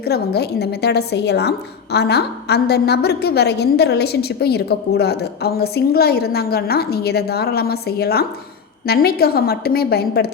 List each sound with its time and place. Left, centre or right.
0.0 s a woman's voice: left